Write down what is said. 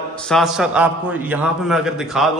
साथ साथ आपको यहाँ पे मैं अगर दिखा दूँ।